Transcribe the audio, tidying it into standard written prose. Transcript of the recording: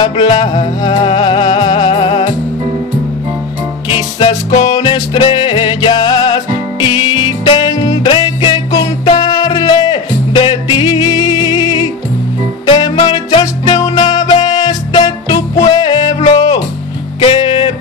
Hablar, quizás con estrellas, y tendré que contarle de ti. Te marchaste una vez de tu pueblo, que